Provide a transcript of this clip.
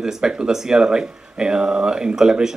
Respect to the CRRI in collaboration.